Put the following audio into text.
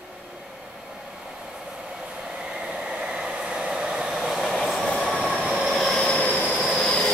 (no speech)